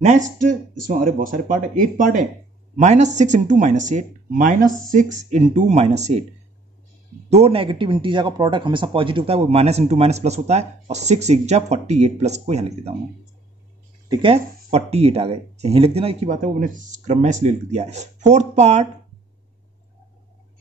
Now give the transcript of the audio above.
Next इसमें अरे बहुत सारे पार्ट है, 8 पार्ट है। -6 into -8, -6 into -8, दो नेगेटिव इंटीजर का प्रोडक्ट हमेशा पॉजिटिव होता है, वो minus into minus plus होता है, और 6 1 जा 48 प्लस को यहाँ लिख देता हूँ मैं, ठीक है, 48 आ गए, यहीं लिख देना, एक ही बात है, वो मैंने क्रम में इसलिए लिख दिया है। Fourth part.